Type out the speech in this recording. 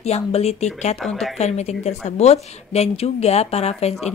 yang beli tiket untuk fan meeting tersebut, dan juga para fans ini.